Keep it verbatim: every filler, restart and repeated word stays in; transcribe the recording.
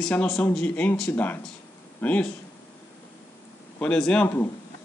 A noção de entidade, não é isso? Por exemplo,